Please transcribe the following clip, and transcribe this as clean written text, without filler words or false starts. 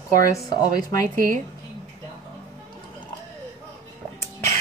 Of course, always my tea.